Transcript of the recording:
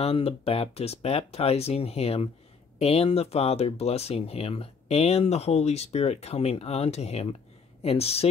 The Baptist baptizing him, and the Father blessing him, and the Holy Spirit coming onto him, and